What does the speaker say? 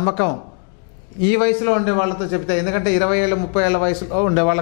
నమ్మకం ఈ వయసులో ఉండే వాళ్ళతో చెప్తే, ఎందుకంటే 20 ఏళ్ళు 30 ఏళ్ళ వయసులో ఉండే వాళ్ళ.